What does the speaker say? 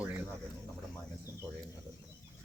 പുഴയിൽ നിന്ന് അകന്നു, നമ്മുടെ മനസ്സും പുഴയിൽ നിന്ന് അകന്നു.